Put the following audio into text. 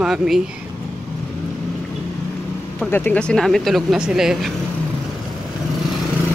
Mami. Pagdating kasi namin, tulog na sila eh.